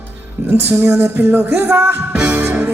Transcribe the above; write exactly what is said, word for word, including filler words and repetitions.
눈 뜨면 에필로그가.